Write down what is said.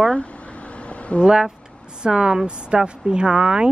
Left some stuff behind.